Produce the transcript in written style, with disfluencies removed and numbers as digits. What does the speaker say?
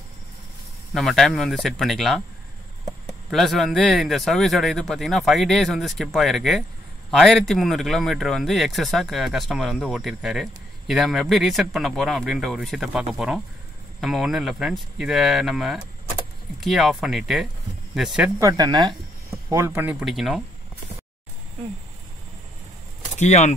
நம்ம டைம் வந்து செட் பண்ணிக்கலாம். ப்ளஸ் வந்து இந்த சர்வீஸோட இது பார்த்திங்கன்னா 5 டேஸ் வந்து ஸ்கிப் ஆகிருக்கு. 1300 கிலோமீட்டர் வந்து எக்ஸஸாக கஸ்டமர் வந்து ஓட்டியிருக்காரு. இதை நம்ம எப்படி ரீசெட் பண்ண போகிறோம் அப்படின்ற ஒரு விஷயத்தை பார்க்க போகிறோம். நம்ம ஒன்றும் இல்லை ஃப்ரெண்ட்ஸ், இதை நம்ம கீ ஆஃப் பண்ணிவிட்டு இந்த செட் பட்டனை ஹோல்ட் பண்ணி பிடிக்கணும். Key on.